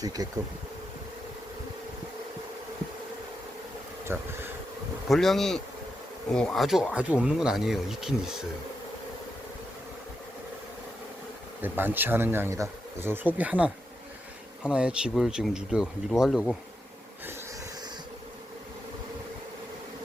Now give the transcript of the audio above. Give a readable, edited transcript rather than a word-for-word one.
있게끔. 자, 벌량이 아주 아주 없는 건 아니에요. 있긴 있어요. 근데 많지 않은 양이다. 그래서 소비 하나의 집을 지금 유도하려고.